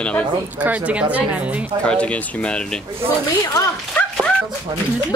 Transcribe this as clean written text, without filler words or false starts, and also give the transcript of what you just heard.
Cards Against Humanity. Cards Against Humanity. For me? Oh. That's funny.